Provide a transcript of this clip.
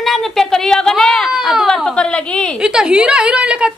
ना ने प्यार करी अगने आ दुआर पर करे लगी। ई तो हीरो हीरोइन लेखा।